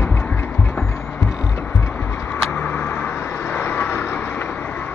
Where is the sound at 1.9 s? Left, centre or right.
Left.